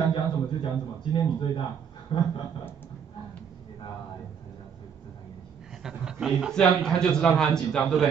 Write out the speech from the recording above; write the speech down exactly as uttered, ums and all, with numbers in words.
想讲什么就讲什么，今天你最大。谢谢大家来参加这这场演习。你这样一看就知道他很紧张，对不对？